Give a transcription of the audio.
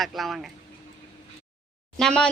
பார்க்கலாம் வாங்க. நம்ம.